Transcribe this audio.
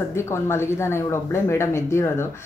ಸದ್ಯಕ್ಕೆ ಅವ್ನು ಮಲಗಿದಾನೆ, ಇವಳೊಬ್ಬಳೇ ಮೇಡಮ್ ಎದ್ದಿರೋದು.